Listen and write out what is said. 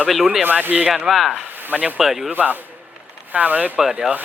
เราไปลุ้น MRT กันว่ามันยังเปิดอยู่หรือเปล่า ถ้ามันไม่เปิดเดี๋ยว